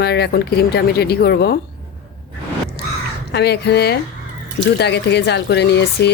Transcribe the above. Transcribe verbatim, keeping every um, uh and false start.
আর এখন ক্রিমটা আমি রেডি করব। আমি এখানে দুধ আগে থেকে জাল করে নিয়েছি।